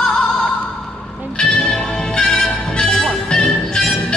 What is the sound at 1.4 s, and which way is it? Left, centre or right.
Music, centre.